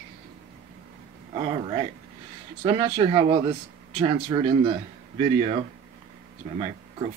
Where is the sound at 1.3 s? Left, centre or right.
Centre.